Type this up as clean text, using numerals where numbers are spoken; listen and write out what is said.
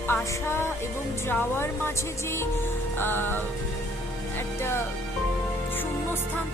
আসা এবং যাওয়ার মাঝে যেই একটা শূন্যস্থান।